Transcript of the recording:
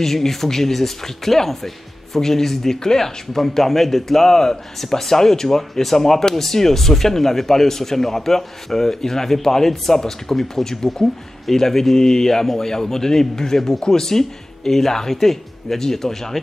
Il faut que j'ai les esprits clairs en fait. Il faut que j'ai les idées claires. Je peux pas me permettre d'être là, c'est pas sérieux, tu vois. Et ça me rappelle aussi, Sofiane en avait parlé, Sofiane le rappeur, il en avait parlé de ça parce que comme il produit beaucoup, et il avait des, à un moment donné, il buvait beaucoup aussi, et il a arrêté. Il a dit, attends, j'ai arrêté.